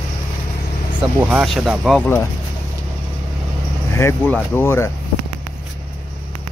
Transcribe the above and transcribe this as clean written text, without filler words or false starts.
Essa borracha da válvula reguladora.